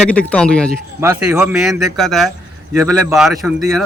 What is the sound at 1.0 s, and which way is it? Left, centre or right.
A man's voice, centre.